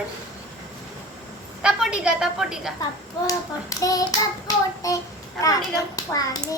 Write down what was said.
തപ്പൊട്ടിക്ക, തപ്പൊട്ടിക്ക. തപ്പൊട്ടിക്ക.